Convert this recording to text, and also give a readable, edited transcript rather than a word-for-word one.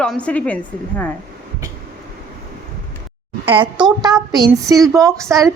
টমসেরই pencil, হ্যাঁ। এতটা pencil box আর।